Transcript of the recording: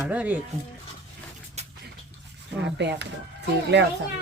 เด้อเด็ก 58 ถืกแล้วสั่น